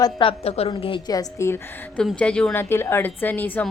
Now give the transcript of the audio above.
प्राप्त करून घ्यायचे असतील, तुमच्या जीवनातील अडचणी.